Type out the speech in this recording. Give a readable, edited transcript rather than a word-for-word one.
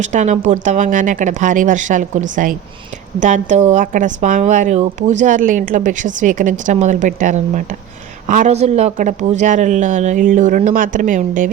అనుష్ఠానం పూర్తవ్వంగానే అక్కడ భారీ వర్షాలు కురిశాయి. దాంతో అక్కడ స్వామివారు పూజారుల ఇంట్లో భిక్ష స్వీకరించడం మొదలుపెట్టారనమాట. ఆ రోజుల్లో అక్కడ పూజారుల ఇళ్ళు రెండు మాత్రమే ఉండేవి.